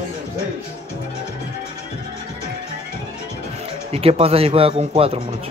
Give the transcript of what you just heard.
¿Y qué pasa si juega con 4, Morocho?